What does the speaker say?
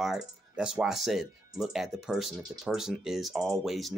All right. That's why I said, look at the person. If the person is always